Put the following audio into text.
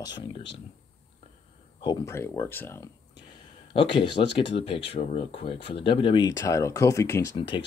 Fingers and hope and pray it works out. Okay, so let's get to the picks real, real quick. For the WWE title, Kofi Kingston takes